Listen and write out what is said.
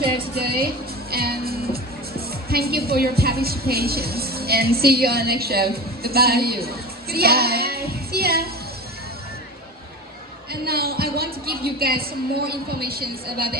Today, and thank you for your participation. And see you on the next show. Goodbye. See you. See ya. See ya. And now I want to give you guys some more information about the